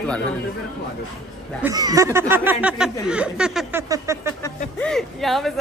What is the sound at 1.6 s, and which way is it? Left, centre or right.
Speech, centre.